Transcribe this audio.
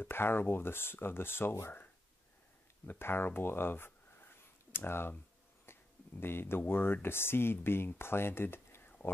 The parable of the sower, the parable of the word, the seed being planted.